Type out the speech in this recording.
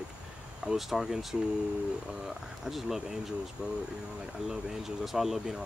I was talking to, I just love angels, bro. You know, like I love angels. That's why I love being around.